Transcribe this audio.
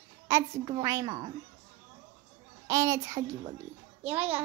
That's Grandma. And it's Huggy Wuggy. Yeah, I got.